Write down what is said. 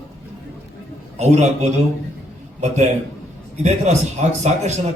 ಅವ್ರಾಗ್ಬೋದು, ಮತ್ತೆ ಇದೇ ತರ ಸಾಕಷ್ಟು ಜನ.